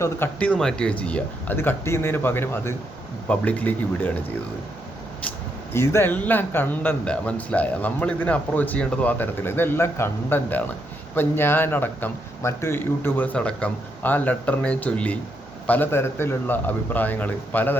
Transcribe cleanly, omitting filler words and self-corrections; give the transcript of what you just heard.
അത് കട്ട് ചെയ്ത് മാറ്റുകയാണ് ചെയ്യുക. അത് കട്ട് ചെയ്യുന്നതിന് പകരം അത് പബ്ലിക്കിലേക്ക് വിടുകയാണ് ചെയ്തത്. ഇതെല്ലാം കണ്ടന്റാണ്, മനസ്സിലായ? നമ്മളിതിനെ അപ്രോച്ച് ചെയ്യേണ്ടതും ആ തരത്തിൽ. ഇതെല്ലാം കണ്ടന്റാണ്. ഇപ്പം ഞാനടക്കം മറ്റ് യൂട്യൂബേഴ്സ് അടക്കം ആ ലെറ്ററിനെ ചൊല്ലി പലതരത്തിലുള്ള അഭിപ്രായങ്ങൾ പല.